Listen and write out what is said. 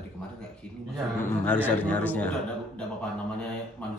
Dari kemarin kayak gini. Iya. Harusnya. Udah apa-apa, namanya manusia.